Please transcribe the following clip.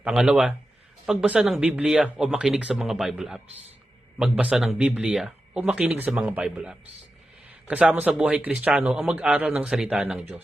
Pangalawa, pagbasa ng Biblia o makinig sa mga Bible apps. Magbasa ng Biblia o makinig sa mga Bible apps. Kasama sa buhay Kristiyano ang mag-aral ng salita ng Diyos.